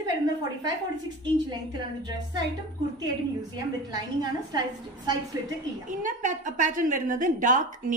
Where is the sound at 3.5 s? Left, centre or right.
Centre.